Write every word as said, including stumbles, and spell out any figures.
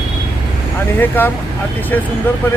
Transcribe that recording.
आणि हे काम अतिशय सुंदरपणे.